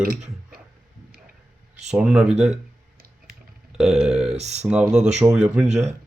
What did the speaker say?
Görüp sonra bir de sınavda da şov yapınca.